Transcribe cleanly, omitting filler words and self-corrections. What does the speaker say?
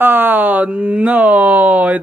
Oh no, it